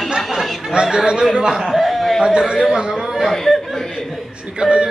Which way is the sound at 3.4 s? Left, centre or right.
Centre.